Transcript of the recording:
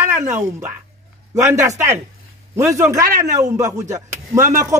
Na umba. You understand? Mwenzonkhala na umba kuja mama.